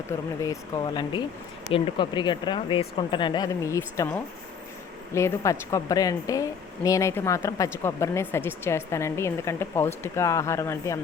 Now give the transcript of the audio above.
తురుమును వేసుకోవాలండి. ఎండు కొబ్బరి గట్రా వేసుకుంటానండి, అది మీ ఇష్టము. లేదు పచ్చి కొబ్బరి అంటే నేనైతే మాత్రం పచ్చి కొబ్బరినే సజెస్ట్ చేస్తానండి. ఎందుకంటే పౌష్టిక ఆహారం అనేది.